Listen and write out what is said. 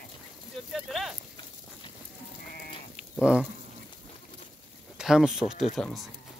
Bax. Təmiz sortdur, təmiz.